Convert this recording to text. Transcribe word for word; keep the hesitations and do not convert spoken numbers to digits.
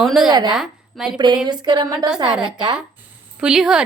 అవును కదా, మరి ఇప్పుడు ఏం తీసుకురమ్మంటావు శారదక్క? పులిహోర.